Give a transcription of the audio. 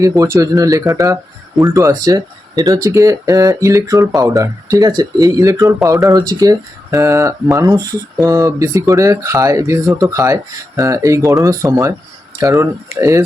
করছি, ওই জন্য লেখাটা উল্টো আসছে। এটা হচ্ছে কি ইলেকট্রল পাউডার, ঠিক আছে। এই ইলেকট্রল পাউডার হচ্ছে কি মানুষ বেশি করে খায়, বিশেষত খায় এই গরমের সময়, কারণ এর।